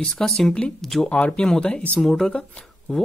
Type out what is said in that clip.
इसका सिंपली जो आरपीएम होता है इस मोटर का वो